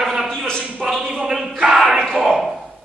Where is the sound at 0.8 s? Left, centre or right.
Right.